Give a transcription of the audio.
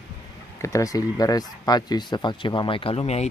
Că trebuie să eliberez spațiu și să fac ceva mai ca lumea aici.